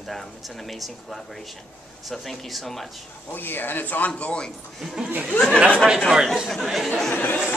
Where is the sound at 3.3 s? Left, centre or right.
Left.